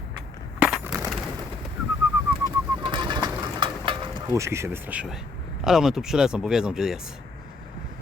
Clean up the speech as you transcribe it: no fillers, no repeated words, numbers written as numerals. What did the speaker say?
Puszki się wystraszyły. Ale one tu przylecą, bo wiedzą, gdzie jest.